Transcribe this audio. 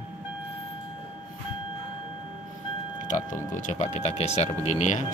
Kita tunggu, coba kita geser begini ya.